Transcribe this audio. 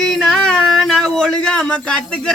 நான் ஒழுகாம கத்துக்கிறேன்.